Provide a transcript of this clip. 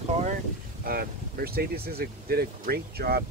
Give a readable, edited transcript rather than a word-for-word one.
Car. Mercedes did a great job.